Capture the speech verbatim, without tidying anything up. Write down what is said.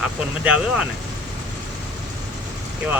હાંકવાની મજા આવે હો આને. કેવા.